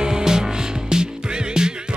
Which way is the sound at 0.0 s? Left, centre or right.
Right.